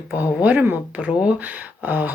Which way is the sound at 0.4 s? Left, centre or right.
Right.